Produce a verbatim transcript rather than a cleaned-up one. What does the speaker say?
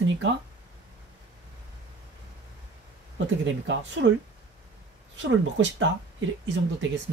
니까 어떻게 됩니까? 술을 술을 먹고 싶다. 이, 이 정도 되겠습니다.